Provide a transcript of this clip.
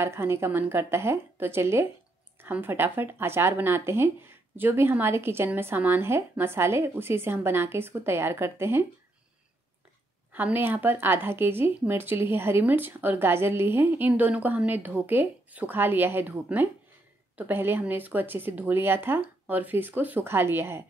खाने का मन करता है। तो चलिए हम फटाफट अचार बनाते हैं। जो भी हमारे किचन में सामान है, मसाले, उसी से हम बना के इसको तैयार करते हैं। हमने यहाँ पर आधा केजी मिर्च ली है, हरी मिर्च, और गाजर ली है। इन दोनों को हमने धो के सुखा लिया है धूप में। तो पहले हमने इसको अच्छे से धो लिया था और फिर इसको सुखा लिया है।